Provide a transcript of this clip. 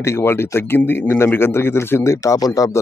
Quality తగ్గింది. నిన్న మీకు అందరికీ తెలిసింది, top and top.